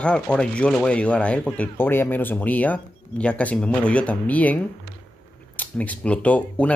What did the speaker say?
Ahora yo le voy a ayudar a él porque el pobre ya menos se moría. Ya casi me muero yo también. Me explotó una.